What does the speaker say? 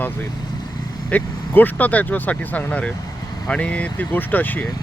जाईल. एक गोष्ट त्याच्यासाठी सांगणार आहे आणि ती गोष्ट अशी आहे.